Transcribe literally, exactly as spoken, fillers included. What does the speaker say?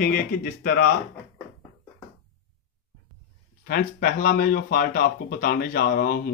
देखेंगे कि जिस तरह फ्रेंड्स पहला मैं जो फॉल्ट आपको बताने जा रहा हूं।